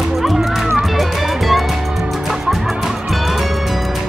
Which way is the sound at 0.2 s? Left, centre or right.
Centre.